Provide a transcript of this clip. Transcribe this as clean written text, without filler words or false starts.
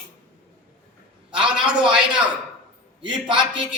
ఆనాడు ఆయన ఈ పార్టీకి.